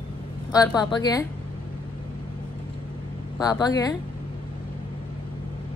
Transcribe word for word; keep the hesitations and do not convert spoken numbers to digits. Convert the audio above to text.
और पापा क्या है? पापा क्या है?